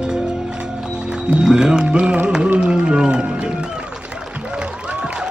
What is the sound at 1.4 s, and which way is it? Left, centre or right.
Music, right.